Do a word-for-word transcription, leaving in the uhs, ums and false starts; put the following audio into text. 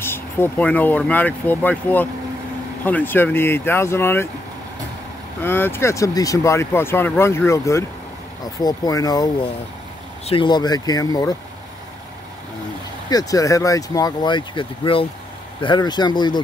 four point oh automatic, four by four, hundred seventy-eight thousand on it. Uh, it's got some decent body parts on it. Runs real good. Uh, four point oh, uh, single overhead cam motor. Uh, you got a set of headlights, marker lights, you got the grill. The header assembly looks